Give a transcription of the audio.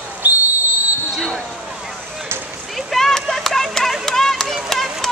Defense, let's go, Joshua! Defense!